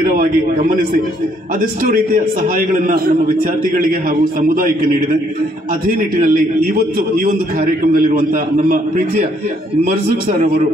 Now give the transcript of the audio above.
ನೇರವಾಗಿ ಗಮನಿಸಿ ಅದೆಷ್ಟೋ ರೀತಿಯ ಸಹಾಯಗಳನ್ನು ನಮ್ಮ ವಿದ್ಯಾರ್ಥಿಗಳಿಗೆ ಹಾಗೂ ಸಮುದಾಯಕ್ಕೆ ನೀಡಿದೆ. ಅದೇ ನಿಟ್ಟಿನಲ್ಲಿ ಇವತ್ತು ಈ ಒಂದು ಕಾರ್ಯಕ್ರಮದಲ್ಲಿರುವಂತಹ ನಮ್ಮ ಪ್ರೀತಿಯ ಮರ್ಜೂಕ್ ಸರ್ ಅವರು.